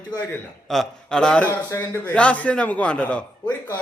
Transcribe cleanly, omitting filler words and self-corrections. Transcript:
കാര്യമല്ല. എടാ, കർഷകന്റെ പേരിൽ രാഷ്ട്രീയം നമുക്ക് വേണ്ട കേട്ടോ. ഒരു.